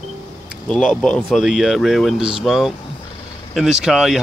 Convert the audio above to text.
The lock button for the rear windows as well. In this car you